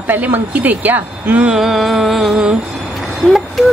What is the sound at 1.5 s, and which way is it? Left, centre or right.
Speech, centre.